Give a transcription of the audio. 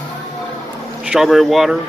Strawberry water.